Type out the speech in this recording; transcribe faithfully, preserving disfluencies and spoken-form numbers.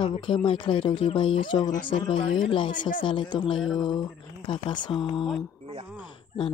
Tabuk khe mai khlai rok ribaio chok rok serbaio lai sak chalai tonglaio kaka song.